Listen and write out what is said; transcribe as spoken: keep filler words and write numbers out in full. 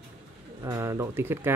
À, độ tinh khiết cao.